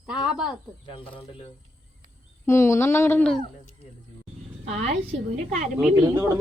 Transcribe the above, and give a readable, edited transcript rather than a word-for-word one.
ആ ഭാഗത്ത്. മൂന്നെണ്ണം അങ്ങോട്ടുണ്ട്. ആ ശിവന് കരമ്പി.